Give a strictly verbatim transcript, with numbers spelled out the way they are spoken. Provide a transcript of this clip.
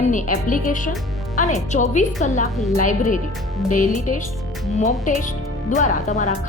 એમની એપ્લિકેશન અને ચોવીસ કલાક library, daily test, mock test દ્વારા તમારા.